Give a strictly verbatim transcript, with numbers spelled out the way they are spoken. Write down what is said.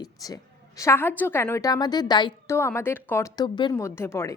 দিচ্ছে। সাহায্য কেন, এটা আমাদের দায়িত্ব, আমাদের কর্তব্যের মধ্যে পড়ে।